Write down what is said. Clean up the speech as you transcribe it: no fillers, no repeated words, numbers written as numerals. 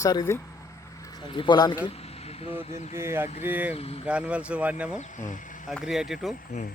Sir ఇది ఈ పొలానికి? ఇప్పుడు దీనికి అగ్రి గ్రాన్యువల్స్ వాడినాము, అగ్రి 82.